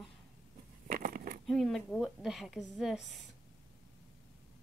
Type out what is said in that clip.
I mean, like, what the heck is this?